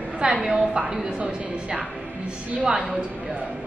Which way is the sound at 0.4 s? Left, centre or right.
Centre.